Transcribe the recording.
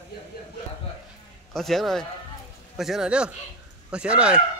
ขอเสียงหน่อย ขอเสียงหน่อยเร็ว ขอเสียงหน่อย